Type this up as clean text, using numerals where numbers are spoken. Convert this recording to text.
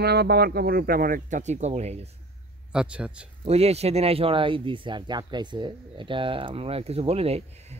আমার বাবার কবরের উপরে আমার এক চাচির কবর হয়ে গেছে। আচ্ছা আচ্ছা। ওই যে সেদিন এসে ওরা দিছে আর কি, আটকাইছে, এটা আমরা কিছু বলি নাই।